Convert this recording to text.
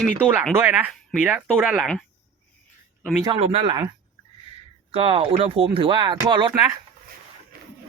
มีตู้หลังด้วยนะ มีตู้ด้านหลัง มีช่องลมด้านหลัง ก็อุณหภูมิถือว่าทั่วรถนะ